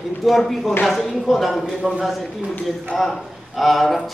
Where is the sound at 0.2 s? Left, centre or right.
Centre.